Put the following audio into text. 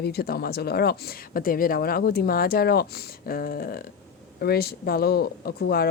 ဖြစ်သွားမှာဆိုလို့အဲ့တော့မတင်ပြတာပေါ့နော်အခုဒီမှာကျတော့အဲ rich ဘာလို့အခုကတော့။